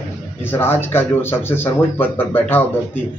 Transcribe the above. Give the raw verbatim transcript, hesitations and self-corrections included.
इस राज्य का जो सबसे सर्वोच्च पद पर बैठा हुआ व्यक्ति।